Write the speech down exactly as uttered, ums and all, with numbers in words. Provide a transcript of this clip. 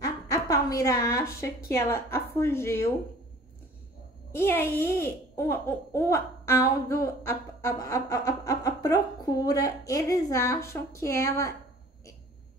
A, a Palmira acha que ela a fugiu. E aí o, o, o Aldo a, a, a, a, a procura, eles acham que ela.